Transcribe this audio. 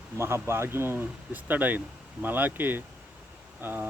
మహాభాగ్యము ఇస్తాడు ఆయన. మలాకి.